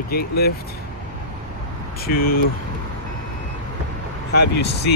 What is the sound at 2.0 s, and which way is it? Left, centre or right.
Speech, left.